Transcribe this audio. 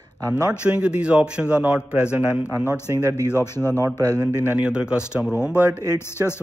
I'm not showing you these options are not present. I'm not saying that these options are not present in any other custom ROM, but it's just